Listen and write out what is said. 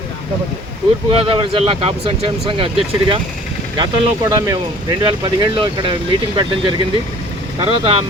తూర్పుగోదావరి జిల్లా కాపు సంక్షేమ సంఘ అధ్యక్షుడిగా గతంలో కూడా మేము 2017లో ఇక్కడ మీటింగ్ పెట్టడం జరిగింది. తర్వాత.